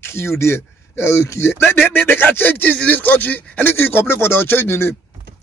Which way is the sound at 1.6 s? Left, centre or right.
Left.